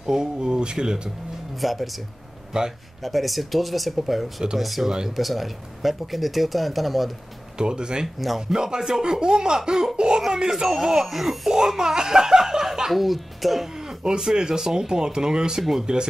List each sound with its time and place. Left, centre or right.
0.0 s speech: right
1.6 s speech: centre
2.5 s speech: right
3.0 s speech: centre
7.5 s speech: right
11.1 s speech: centre
11.5 s speech: centre
12.9 s speech: centre
13.7 s a sound: centre
14.3 s speech: right